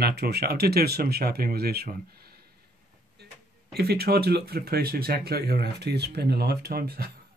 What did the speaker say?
Natural shape. I did do some shaping with this one. If you tried to look for a piece exactly what you're after, you'd spend a lifetime.